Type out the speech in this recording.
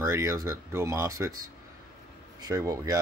Radio's got dual MOSFETs. Show you what we got.